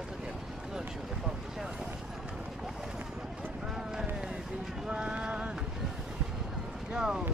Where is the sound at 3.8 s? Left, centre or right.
Centre.